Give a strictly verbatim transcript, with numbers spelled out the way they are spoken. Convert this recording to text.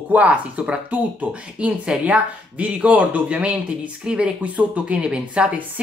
Quasi, soprattutto in Serie A. Vi ricordo ovviamente di scrivere qui sotto che ne pensate, se